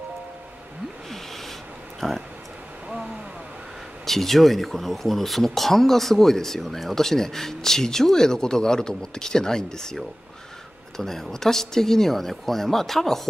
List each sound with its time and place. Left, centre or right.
2.0 s speech: centre
4.0 s speech: centre